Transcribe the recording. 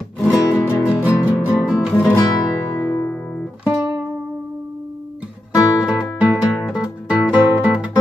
(no speech)